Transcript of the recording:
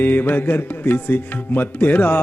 ದೇವಗರ್ಪಿಸಿ ಮತ್ತೆ.